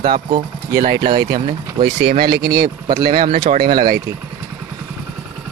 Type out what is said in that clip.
था आपको, ये लाइट लगाई थी हमने, वही सेम है, लेकिन ये पतले में हमने चौड़े में लगाई थी।